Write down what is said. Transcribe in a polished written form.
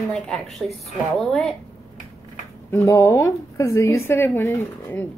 Like actually swallow it? No, because you said it went in.